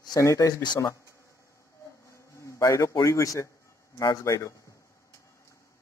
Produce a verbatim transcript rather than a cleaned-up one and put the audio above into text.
Sanitise বিচনা। বাইদেউ কৰি গৈছে, নাৰ্ছ বাইদেউ।